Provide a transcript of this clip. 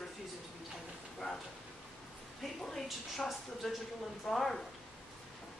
Refusing to be taken for granted. People need to trust the digital environment.